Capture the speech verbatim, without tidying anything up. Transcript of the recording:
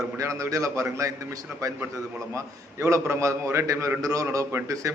முடியும். அந்த வீடியோவில் பாருங்களேன், இந்த மிஷினை பயன்படுத்துறது மூலமாக எவ்வளோ பிரமாதமாக ஒரே டைமில் ரெண்டு ரோ நடவு பண்ணிட்டு சேம்.